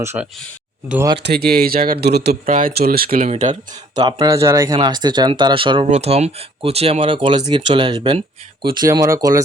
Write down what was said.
হয়। দোহার থেকে এই জায়গার দূরত্ব প্রায় 40 কিলোমিটার। তো আপনারা যারা এখানে আসতে চান তারা সর্বপ্রথম কুচিয়ামারা কলেজ গেট চলে আসবেন। কুচিয়ামারা কলেজ।